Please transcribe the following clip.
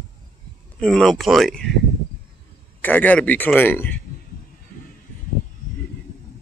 There's no point. Car gotta be clean.